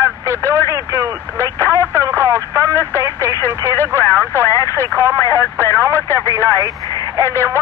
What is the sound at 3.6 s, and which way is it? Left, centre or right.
Speech, left.